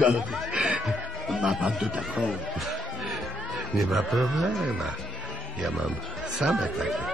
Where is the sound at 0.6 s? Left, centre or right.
Centre.